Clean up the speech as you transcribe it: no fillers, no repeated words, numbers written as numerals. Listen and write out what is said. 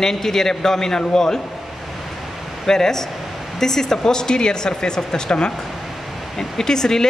Anterior abdominal wall, whereas this is the posterior surface of the stomach, and it is related.